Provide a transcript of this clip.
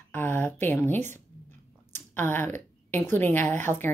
families, including a healthcare